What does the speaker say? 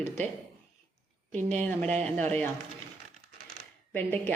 എടുത്ത്. പിന്നെ നമ്മുടെ എന്താ പറയുക, വെണ്ടയ്ക്ക.